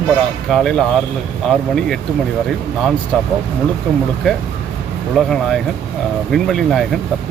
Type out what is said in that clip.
காலையில் 6 மணி 8 மணி வரையும் நான் ஸ்டாப்பாக முழுக்க முழுக்க உலக நாயகன், விண்வெளி நாயகன்.